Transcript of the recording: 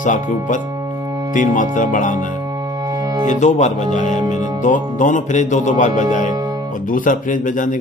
सा के ऊपर 3 मात्रा बढ़ाना है। ये दो बार बजाया है मैंने, दोनों फ्रेज दो दो बार बजाए और दूसरा फ्रेज बजाने।